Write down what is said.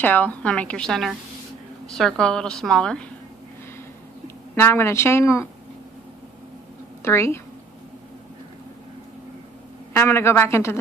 Tail and make your center circle a little smaller. Now I'm going to chain 3. I'm going to go back into the